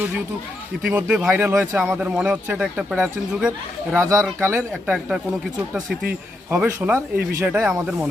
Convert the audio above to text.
যেহেতু ইতিমধ্যে ভাইরাল হয়েছে, আমাদের মনে হচ্ছে এটা একটা প্রাচীন যুগের রাজার কালের একটা কোনো কিছু একটা স্মৃতি হবে সোনার, এই বিষয়টাই আমাদের মনে।